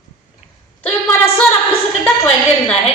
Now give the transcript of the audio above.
तुम्ही मला सोलापूर सकट दाखवायला गेला नाही.